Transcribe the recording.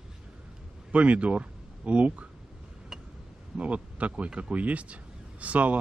Помидор, лук, ну вот такой, какой есть, сало.